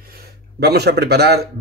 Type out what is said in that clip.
Vamos a preparar